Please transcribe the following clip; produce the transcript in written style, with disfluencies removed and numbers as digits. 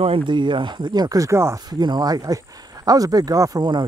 Joined the you know, because golf, you know, I was a big golfer when I was